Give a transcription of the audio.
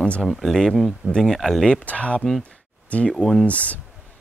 Unserem Leben Dinge erlebt haben, die uns